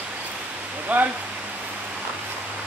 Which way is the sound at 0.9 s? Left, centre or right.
Right.